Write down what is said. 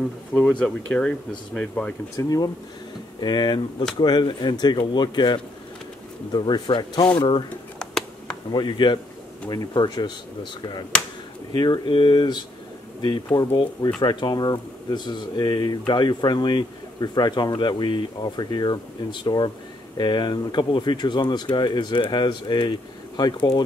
Fluids that we carry. This is made by Continuum. And let's go ahead and take a look at the refractometer and what you get when you purchase this guy. Here is the portable refractometer. This is a value-friendly refractometer that we offer here in store. And a couple of features on this guy is it has a high quality